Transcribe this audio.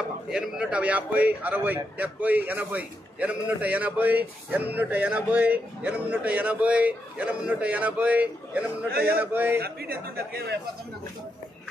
850, 60, 70, 80, 880, 880, 880, 880, 880.